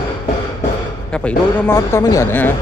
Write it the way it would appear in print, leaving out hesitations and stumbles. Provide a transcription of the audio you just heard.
やっぱいろいろ回るためにはね。